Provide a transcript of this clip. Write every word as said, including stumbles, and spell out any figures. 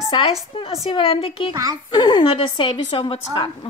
seksten og se, hvordan det gik. Og der sagde vi så, hun var tretten.